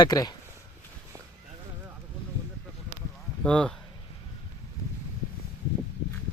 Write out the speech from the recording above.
ಎಕರೆ. ಹಾಂ.